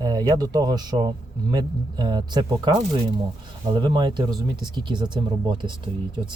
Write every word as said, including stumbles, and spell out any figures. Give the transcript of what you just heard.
Е, Я до того, що ми е, це показуємо, але ви маєте розуміти, скільки за цим роботи стоїть. Оці.